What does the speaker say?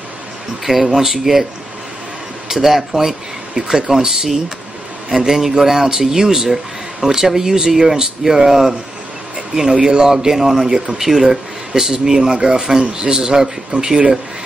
Okay, once you get to that point, you click on C, and then you go down to user, and whichever user you're logged in on your computer. This is me and my girlfriend. This is her computer.